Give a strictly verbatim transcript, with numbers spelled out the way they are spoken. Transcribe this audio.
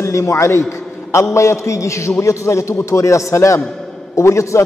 Alayk. Allah yatwigishije uburyo tuzajya tugutorera salamu, uburyo tuzajya.